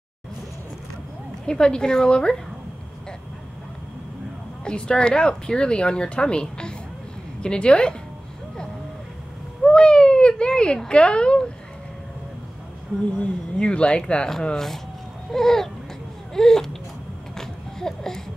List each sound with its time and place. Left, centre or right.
1.4 s a woman's voice: centre
4.6 s speech: centre
9.7 s speech: centre
13.2 s speech: left
15.3 s a woman's voice: centre
17.4 s a sound: centre